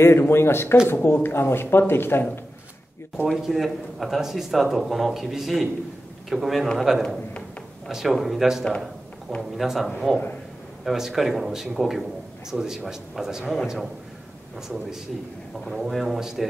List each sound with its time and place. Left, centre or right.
0.0 s speech: left
3.3 s a man's voice: centre
15.6 s a man's voice: centre